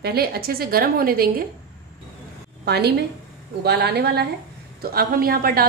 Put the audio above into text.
पहले अच्छे से गर्म होने देंगे। पानी में उबाल आने वाला है, तो अब हम यहाँ पर डाल